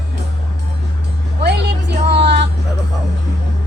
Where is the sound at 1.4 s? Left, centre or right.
Right.